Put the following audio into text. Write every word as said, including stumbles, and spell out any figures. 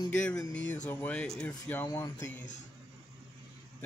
I'm giving these away if y'all want these.